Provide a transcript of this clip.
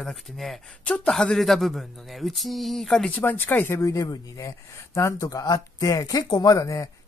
ゃなくてね、ちょっと外れた部分のね、うちから一番近いセブンイレブンにね、なんとかあって、結構まだね、